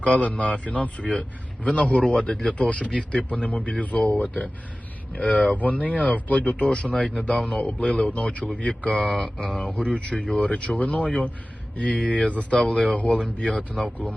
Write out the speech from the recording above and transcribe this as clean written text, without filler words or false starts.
На фінансові винагороди для того, щоб їх типу не мобілізовувати. Вони вплоть до того, що навіть недавно облили одного чоловіка горючою речовиною і заставили голим бігати навколо.